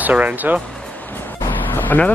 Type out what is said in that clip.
Sorrento. Another